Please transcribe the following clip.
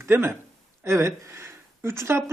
Değil mi? Evet. 360.